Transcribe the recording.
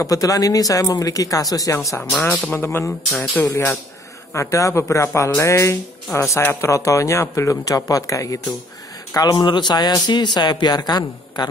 Kebetulan ini saya memiliki kasus yang sama teman-teman. Nah itu lihat, ada beberapa lei sayap trotolnya belum copot kayak gitu. Kalau menurut saya sih saya biarkan.